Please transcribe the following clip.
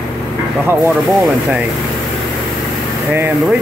the hot water boiling tank. And the reason